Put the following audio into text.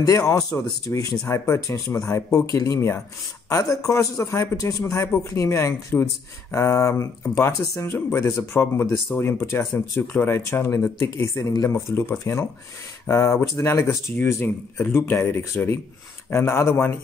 There also the situation is hypertension with hypokalemia. Other causes of hypertension with hypokalemia includes Bartter syndrome, where there's a problem with the sodium potassium 2 chloride channel in the thick ascending limb of the loop of Henle, which is analogous to using loop diuretics really. And the other one